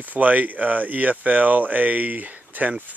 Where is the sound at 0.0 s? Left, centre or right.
Right.